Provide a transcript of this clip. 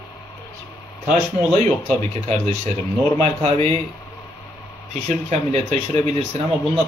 Taşma olayı yok tabii ki kardeşlerim. Normal kahveyi pişirirken bile taşırabilirsin ama bununla